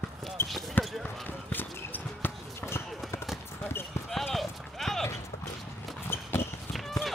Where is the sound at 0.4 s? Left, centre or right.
Left.